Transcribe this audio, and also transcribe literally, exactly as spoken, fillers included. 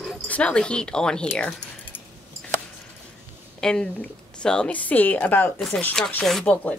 Smell the heat on here. And so let me see about this instruction booklet.